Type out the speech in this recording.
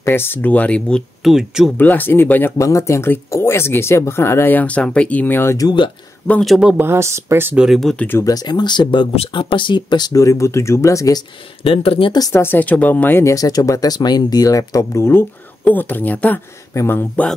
PES 2017. Ini banyak banget yang request guys ya, bahkan ada yang sampai email juga. Bang, coba bahas PES 2017. Emang sebagus apa sih PES 2017 guys? Dan ternyata setelah saya coba main ya, saya coba tes main di laptop dulu. Oh, ternyata memang bagus.